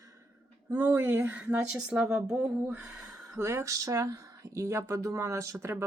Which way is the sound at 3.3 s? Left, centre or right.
Right.